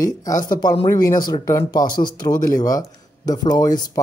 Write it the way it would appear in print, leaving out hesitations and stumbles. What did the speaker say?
As the pulmonary venous return passes through the liver, the flow is